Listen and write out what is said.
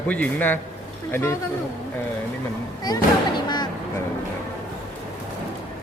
ผู้หญิงนะ อันนี้ เข้ากับหนู เออนี่มัน เอ้ยชอบอันนี้มาก เออ